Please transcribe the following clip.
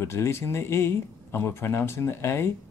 We're deleting the E and we're pronouncing the A.